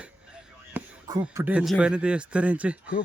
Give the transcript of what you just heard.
खूप डेन्जर। इथपर्यंत येस तर यांचे. खूप.